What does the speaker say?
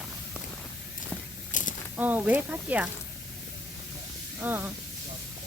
왜 밖이야? 어.